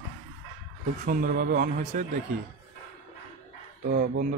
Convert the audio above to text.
খুব সুন্দরভাবে অন হয়েছে দেখি। তো বন্ধু।